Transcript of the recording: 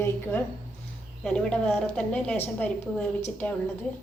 ഒഴിക്കുക. ഞാനിവിടെ വേറെ തന്നെ ലേശം പരിപ്പ് വേവിച്ചിട്ടാണ് ഉള്ളത്.